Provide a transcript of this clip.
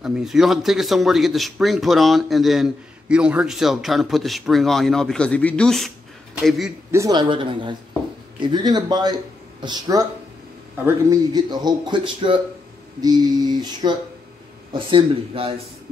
I mean, so you don't have to take it somewhere to get the spring put on, and then you don't hurt yourself trying to put the spring on, you know, because if you do, this is what I recommend, guys. If you're gonna buy a strut, I recommend you get the whole Quickstrut, the strut assembly, guys.